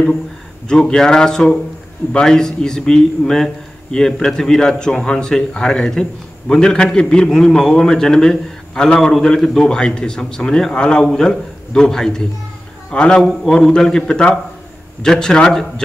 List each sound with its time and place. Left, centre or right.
0.7 s a man's voice: centre